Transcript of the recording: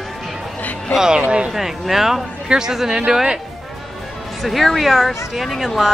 I don't know. What do you think? No? Pierce isn't into it? So here we are standing in line.